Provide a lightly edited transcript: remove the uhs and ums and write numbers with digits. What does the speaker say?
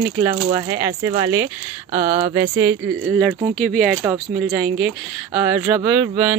निकला हुआ है ऐसे वाले। वैसे लड़कों के भी एयर टॉप्स मिल जाएंगे। रबर।